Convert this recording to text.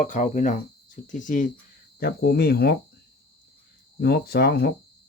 เขาพี่น้องชุดที่สี่จับคู่มี6 มี62 6